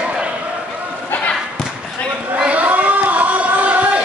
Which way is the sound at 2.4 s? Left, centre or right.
Right.